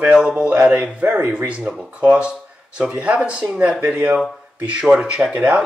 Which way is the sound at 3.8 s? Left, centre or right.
Right.